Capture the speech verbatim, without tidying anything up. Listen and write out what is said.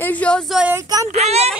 Yo soy el campeón.